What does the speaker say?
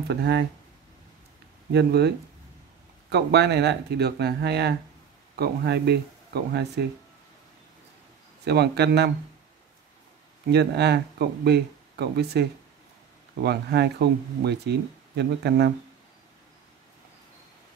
Phần 2 nhân với cộng 3 này lại thì được là 2A cộng 2B cộng 2C sẽ bằng căn 5 nhân A cộng B cộng với C bằng 2019 nhân với căn 5.